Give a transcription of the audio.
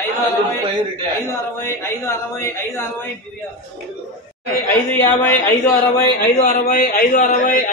560, 560, 560, 560, 550, 560, 560, 560.